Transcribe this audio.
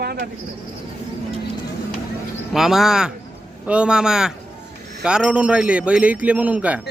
मामा, ओ मामा, का रडून राहिले? बैल ऐकले म्हणून का?